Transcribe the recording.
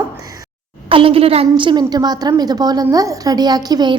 അല്ലെങ്കിൽ ഒരു 5 മിനിറ്റ് മാത്രം ഇതുപോലൊന്ന് റെഡിയാക്കി.